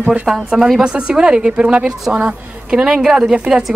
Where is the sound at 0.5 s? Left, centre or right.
Centre.